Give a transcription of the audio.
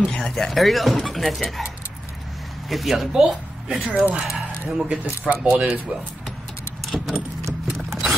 Okay, like that. There you go. And that's it. Get the other bolt, the drill, and we'll get this front bolt in as well.